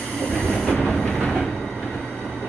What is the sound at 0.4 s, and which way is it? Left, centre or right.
Train, centre.